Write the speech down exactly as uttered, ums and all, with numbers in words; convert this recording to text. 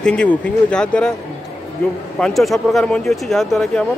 ଫିଙ୍ଗିବୁ ଫିଙ୍ଗିବୁ ଯାହାଦ୍ୱାରା ଯେଉଁ ପାଞ୍ଚ ଛଅ ପ୍ରକାର ମଞ୍ଜି ଅଛି, ଯାହାଦ୍ୱାରା କି ଆମର।